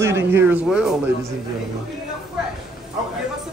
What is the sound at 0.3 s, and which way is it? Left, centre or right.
Speech, centre.